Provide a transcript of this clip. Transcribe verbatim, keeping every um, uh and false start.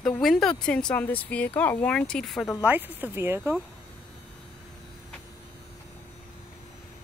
The window tints on this vehicle are warranted for the life of the vehicle.